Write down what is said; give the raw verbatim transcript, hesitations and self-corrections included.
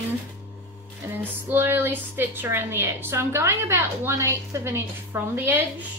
And then slowly stitch around the edge. So I'm going about one eighth of an inch from the edge.